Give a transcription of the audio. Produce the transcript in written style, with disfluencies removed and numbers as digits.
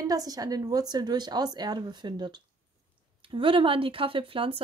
Dass sich an den Wurzeln durchaus Erde befindet. Würde man die Kaffeepflanze